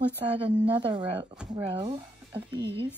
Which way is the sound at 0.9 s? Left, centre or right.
Centre.